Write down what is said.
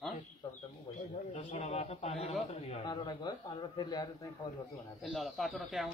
10वटाबाट 5वटा मात्र गयो, 5वटा फेरि ल्याएर चाहिँ खबर गर्छु भनेर। ल ल, 5वटा त्यहाँ।